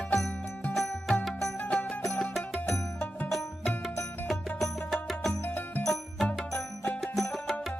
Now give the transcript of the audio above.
(no speech)